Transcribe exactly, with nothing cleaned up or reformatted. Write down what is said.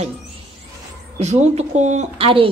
Junto com areia.